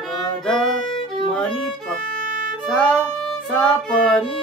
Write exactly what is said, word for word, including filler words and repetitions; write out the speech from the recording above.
ध म नि प सा सा प नि।